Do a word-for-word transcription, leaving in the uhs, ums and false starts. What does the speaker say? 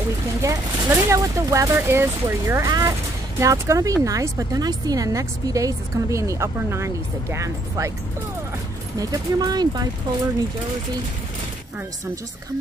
We can get. Let me know what the weather is where you're at. Now it's gonna be nice, but then I see in the next few days it's gonna be in the upper nineties again. It's like, ugh. Make up your mind, bipolar New Jersey. All right, so I'm just coming.